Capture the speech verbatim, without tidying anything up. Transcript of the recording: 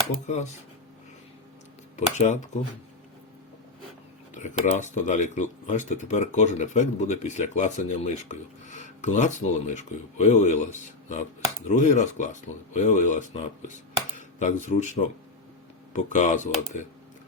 Показ. Спочатку. Прекрасно. Далі, бачите, тепер кожен ефект буде після клацання мишкою. Клацнули мишкою, появилась надпис. Другий раз клацнули, появилась надпис. Так зручно показувати.